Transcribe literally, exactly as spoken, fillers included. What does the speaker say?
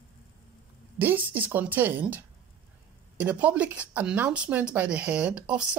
This is contained in a public announcement by the head of